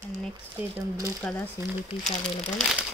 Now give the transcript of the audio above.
And next இது blue colour, single piece available.